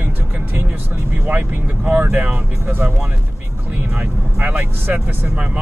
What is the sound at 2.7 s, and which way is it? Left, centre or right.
Speech, right.